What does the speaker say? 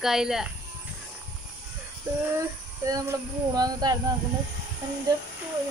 കായില്ല. നമ്മളെ ഭ്രൂണ താഴ്ന്നു നടക്കുന്നത് എന്റെ.